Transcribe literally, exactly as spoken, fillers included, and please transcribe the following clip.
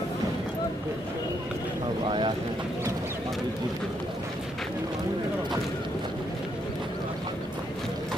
अब आया है।